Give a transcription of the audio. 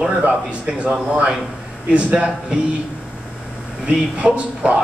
Learn about these things online is that the post